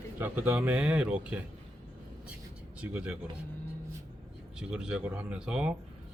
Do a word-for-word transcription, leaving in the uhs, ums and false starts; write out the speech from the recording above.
자, 그 다음에 이렇게 지그재그로 지그재그로 하면서.